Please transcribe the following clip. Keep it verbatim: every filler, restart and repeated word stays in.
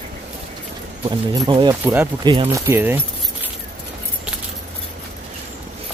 Bueno, ya me voy a apurar porque ya me quedé.